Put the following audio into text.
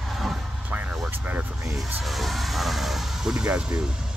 Planer works better for me, so I don't know. What do you guys do?